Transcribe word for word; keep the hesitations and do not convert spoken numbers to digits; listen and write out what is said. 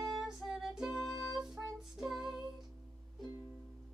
Lives in a different state.